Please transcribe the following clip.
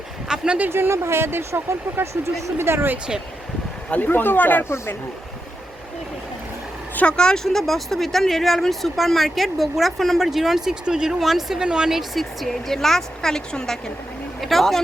আপনাদের জন্য ভাইয়াদের সকল প্রকার সুযোগ সুবিধা রয়েছে। খালি দ্রুত অর্ডার 50। করবেন। সকাল সন্ধ্যা বস্ত্রবিতান, railway Almin super market, Bogura. Phone number 01620171863। যে লাস্ট কালেকশন দেখেন, এটাও।